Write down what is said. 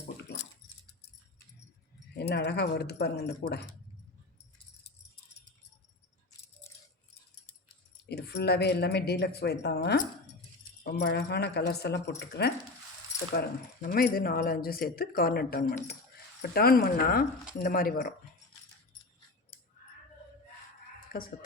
போட்டுக்கலாம். என்ன அழகாக வருது பாருங்கள் இந்த கூடை. இது ஃபுல்லாகவே எல்லாமே டீலக்ஸ் ஒயிட் தாங்க. ரொம்ப அழகான கலர்ஸ் எல்லாம் போட்டிருக்கிறேன். இப்போ பாருங்கள், நம்ம இது 4 5 சேர்த்து கார்னர் டர்ன் பண்ணிட்டோம். இப்போ டேர்ன் பண்ணால் இந்த மாதிரி வரும்.